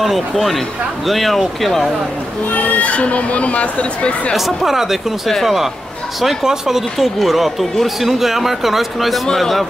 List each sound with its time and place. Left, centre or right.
0.0 s a man's voice: centre
2.5 s speech: left
4.4 s a man's voice: centre